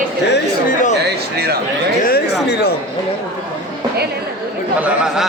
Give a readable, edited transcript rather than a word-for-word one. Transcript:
జై శ్రీరామ్. జై శ్రీరామ్. జై శ్రీరామ్. అలా.